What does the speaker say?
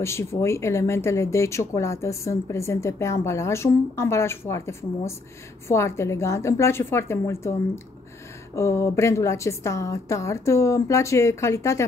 Și voi, elementele de ciocolată sunt prezente pe ambalaj, un ambalaj foarte frumos, foarte elegant. Îmi place foarte mult brandul acesta Tarte, îmi place calitatea.